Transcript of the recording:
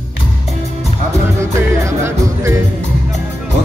Hablándote, hablándote.